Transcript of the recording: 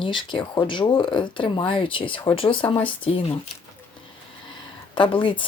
Ніжки, ходжу тримаючись, ходжу самостійно. Таблиця.